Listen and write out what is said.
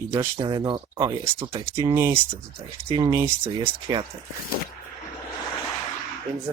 Widoczny, ale no, o, jest tutaj, w tym miejscu jest kwiatek. Więc